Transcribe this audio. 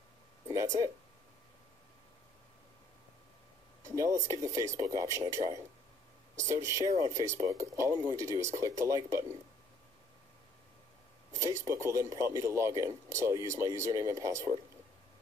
And that's it. Now let's give the Facebook option a try. So to share on Facebook, all I'm going to do is click the like button. Facebook will then prompt me to log in, so I'll use my username and password.